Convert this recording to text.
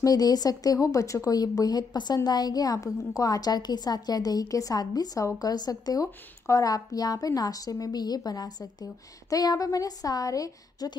में दे सकते हो, बच्चों को ये बेहद पसंद आएंगे। आप उनको अचार के साथ या दही के साथ भी सर्व कर सकते हो और आप यहाँ पे नाश्ते में भी ये बना सकते हो। तो यहाँ पे मैंने सारे जो